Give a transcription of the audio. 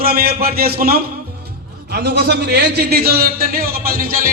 ఏర్పాటు చేసుకున్నాం. అందుకోసం మీరు ఏం చింతించొద్దండి, ఒక 10 నిమిషాలు.